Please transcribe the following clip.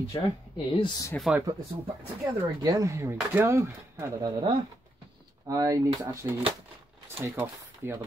Feature is, if I put this all back together again, here we go. Da, da, da, da, da. I need to actually take off the other